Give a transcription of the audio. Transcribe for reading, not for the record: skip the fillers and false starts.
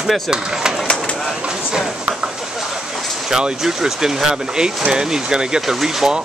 Missing. Charlie Jutras didn't have an 8-pin. He's going to get the